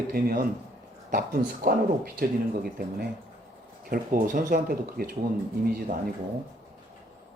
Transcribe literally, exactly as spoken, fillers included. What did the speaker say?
되면 나쁜 습관으로 비춰지는 거기 때문에 결코 선수한테도 그게 좋은 이미지도 아니고.